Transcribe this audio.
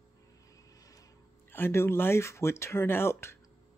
I knew life would turn out.